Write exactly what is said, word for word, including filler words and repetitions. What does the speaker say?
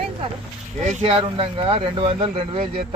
కేసీఆర్ ఉండంగా రెండు వందలు రెండు వేలు చేస్తా.